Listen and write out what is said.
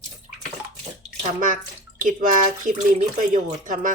ถ้ามักคิดว่าคลิปนี้มีประโยชน์ถ้ามัก